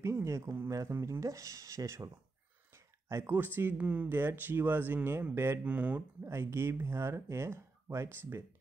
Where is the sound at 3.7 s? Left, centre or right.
Right.